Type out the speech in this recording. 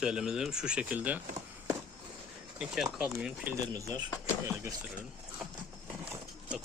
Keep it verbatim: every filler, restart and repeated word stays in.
Elimizde şu şekilde nikel kadmiyum pillerimiz var. Şöyle gösterelim.